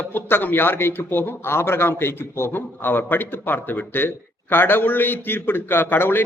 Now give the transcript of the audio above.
புத்தகம் யார் கைக்கு போகும்? ஆபிரகாம் கைக்கு போகும். அவர் படித்து பார்த்து விட்டு கடவுளை